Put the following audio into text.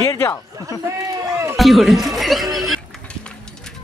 गिर जाओ।